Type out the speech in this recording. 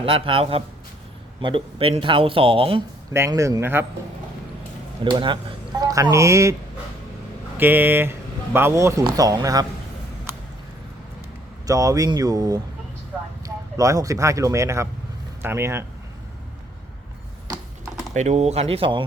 ลาดพร้าวครับ มาดูเป็นเทา2แดง1นะครับ มาดูนะฮะ คันนี้ เก บาโว02นะครับ จอวิ่งอยู่ 165 กิโลเมตรนะครับ ตามนี้ฮะ ไปดูคันที่2